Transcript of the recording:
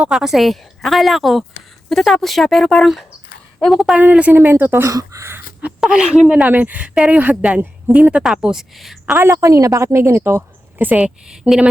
Kasi akala ko matatapos siya pero parang ewan ko paano nila sinemento to. Napakalalim na namin. Pero yung hagdan, hindi natatapos. Akala ko kanina bakit may ganito. Kasi hindi naman